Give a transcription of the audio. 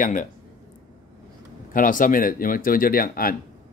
亮了，看到上面的，因为这边就亮暗。